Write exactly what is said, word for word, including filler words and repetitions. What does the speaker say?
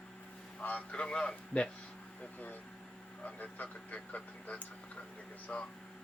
아, 그러면 네. 여기 아, 네트워크 deck 같은데 잠깐 여기서.